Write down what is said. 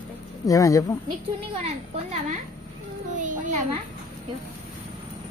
ఏమని చెప్పు. నీకు చున్నీ కొందామా? కొందామా?